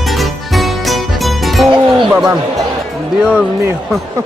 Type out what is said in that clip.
Papá. Dios mío.